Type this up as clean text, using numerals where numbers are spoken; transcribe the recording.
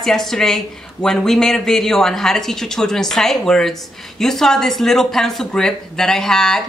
Yesterday, when we made a video on how to teach your children sight words, you saw this little pencil grip that I had.